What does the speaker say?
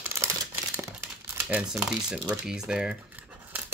And some decent rookies there.